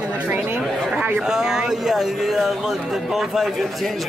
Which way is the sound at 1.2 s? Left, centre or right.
Centre.